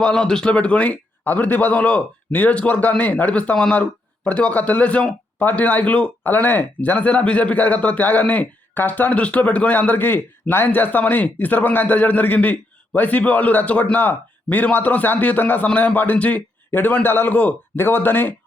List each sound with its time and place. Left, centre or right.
0.0 s a man's voice: centre; by 18.3 s left